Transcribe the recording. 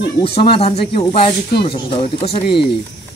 समाधान चाहिँ के, उपाय चाहिँ के हुनसक्छ त? अब त्यो कसरी?